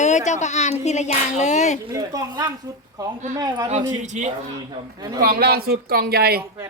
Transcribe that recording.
อ เจ้าก็อ่านทีละอย่างเลย มีกล่องล่างสุดของคุณแม่วารุณี เอาชี้ชี้กล่องล่างสุดกล่องใหญ่ กล่องแฟด